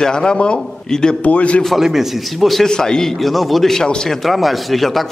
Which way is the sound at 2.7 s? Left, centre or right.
Centre.